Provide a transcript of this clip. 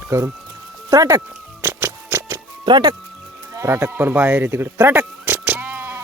करून. त्राटक त्राटक त्राटक पण बाहेर आहे तिकडे. त्राटक.